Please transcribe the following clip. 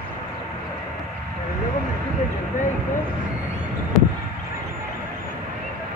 Pero luego me suben el Facebook.